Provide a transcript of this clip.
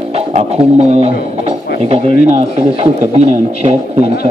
Acum Ecaterina se descurcă bine, încet, încearcă.